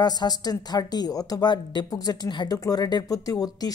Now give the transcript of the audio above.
sustain 30 অথবা ডেপোক্সেটিন হাইড্রোক্লোরাইডের প্রতি অতি